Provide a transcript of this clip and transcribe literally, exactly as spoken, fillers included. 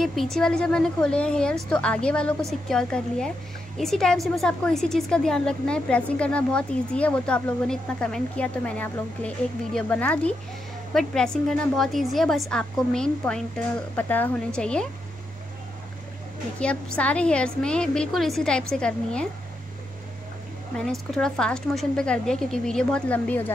ये पीछे वाले जब मैंने खोले हैं हेयर्स तो आगे वालों को सिक्योर कर लिया है। इसी टाइप से बस आपको इसी चीज़ का ध्यान रखना है। प्रेसिंग करना बहुत ईजी है, वो तो आप लोगों ने इतना कमेंट किया तो मैंने आप लोगों के लिए एक वीडियो बना दी, बट प्रेसिंग करना बहुत ईजी है, बस आपको मेन पॉइंट पता होने चाहिए। देखिए अब सारे हेयर्स में बिल्कुल इसी टाइप से करनी है। मैंने इसको थोड़ा फास्ट मोशन पे कर दिया क्योंकि वीडियो बहुत लंबी हो जाती।